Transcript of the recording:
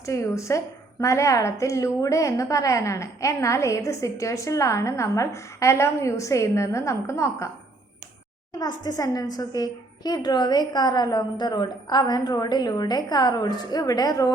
Use മലയാളത്തിൽ ലൂടെ എന്ന് പറയാനാണ്. എന്നാൽ ഏത് സിറ്റുവേഷനിലാണ് നമ്മൾ അലോങ് യൂസ് ചെയ്യുന്നതെന്ന് നമുക്ക് നോക്കാം. ഫസ്റ്റ് സെൻറ്റൻസ് ഒക്കെ, "He drove a car along the road." അവൻ റോഡിലൂടെ കാർ ഓടിച്ചു. ഇവിടെ റോഡ്.